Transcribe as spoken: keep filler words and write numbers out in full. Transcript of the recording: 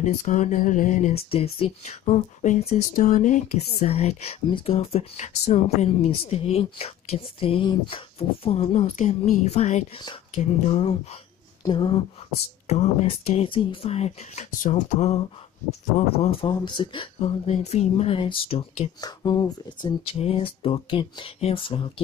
It's gonna land and steady. Oh, it's a stone side. Miss girlfriend, so when mistake, can stand for four no get me fight. Can no, no, storm is crazy fight. So four, four, four, four, six, four, three miles, talking, over and chest, talking, and flocking.